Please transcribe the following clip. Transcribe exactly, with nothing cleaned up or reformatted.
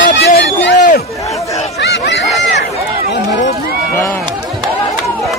Берди.